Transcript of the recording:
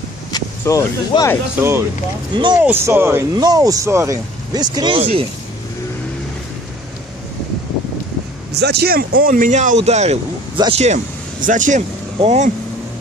Sorry. Why? Sorry. No sorry, no sorry. This crazy. Зачем он меня ударил? Зачем? Зачем он?